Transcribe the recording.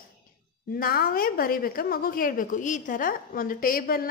ನಾವೇ ಬರಿಬೇಕಾ, ಮಗುಗೆ ಹೇಳಬೇಕು ಈ ಥರ ಒಂದು ಟೇಬಲ್ನ.